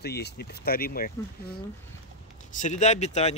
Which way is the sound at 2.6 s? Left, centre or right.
Left.